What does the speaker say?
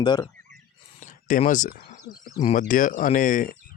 અંદર તેમજ મધ્ય અને.